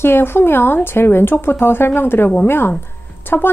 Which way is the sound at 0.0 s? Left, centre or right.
Left.